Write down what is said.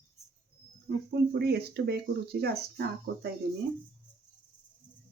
ಉಪ್ಪಿನ ಪುಡಿ ಎಷ್ಟು ಬೇಕು ರುಚಿಗೆ ಅಷ್ಟನ್ನ ಹಾಕ್ಕೋತಾ ಇದ್ದೀನಿ.